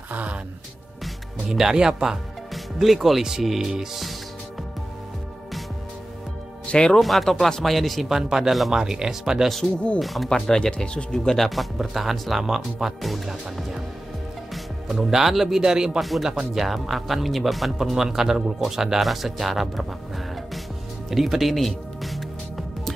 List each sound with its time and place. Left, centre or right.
0.1 s speech: right
1.0 s speech: centre
2.5 s speech: centre
6.7 s speech: centre
7.0 s speech: centre
9.9 s speech: centre
10.5 s speech: centre
11.1 s speech: centre
16.0 s speech: centre
21.1 s music: centre